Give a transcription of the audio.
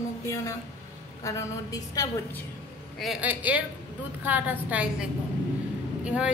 মুখ দিও না, কারণ ওর ডিস্টার্ব হচ্ছে। এর দুধ খাওয়াটা স্টাইল দেখুন কীভাবে।